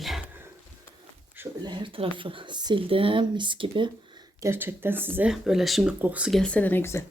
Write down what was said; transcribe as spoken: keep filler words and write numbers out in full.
Şöyle her tarafı sildim mis gibi. Gerçekten size böyle şimdi kokusu gelse de ne güzel.